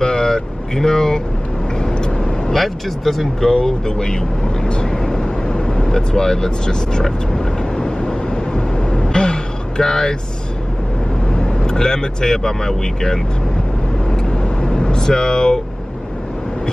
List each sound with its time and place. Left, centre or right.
0.0 s vehicle: left
2.5 s speech: centre
3.6 s speech: left
4.8 s vehicle: left
8.1 s a sound: left
11.3 s speech: left
14.2 s vehicle: left